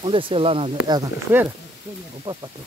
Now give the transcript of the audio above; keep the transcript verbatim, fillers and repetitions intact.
Vamos descer lá na, é, na cachoeira? Opa, patrão.